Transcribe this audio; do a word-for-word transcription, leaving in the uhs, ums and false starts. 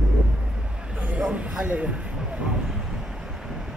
High level.